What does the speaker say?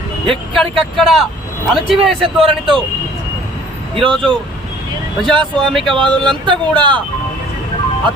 ఎక్కడికక్కడ అణచివేసే ధోరణితో ఈరోజు ప్రజాస్వామికవాదులంతా కూడా.